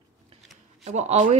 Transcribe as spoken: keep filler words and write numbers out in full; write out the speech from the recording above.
I will always